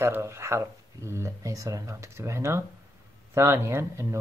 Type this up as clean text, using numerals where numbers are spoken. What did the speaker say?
تكرر حرف ما يصير هنا تكتبه هنا. ثانيا انه.